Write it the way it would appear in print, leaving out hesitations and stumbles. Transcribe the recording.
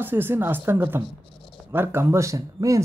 Is in Astangatam or combustion. Means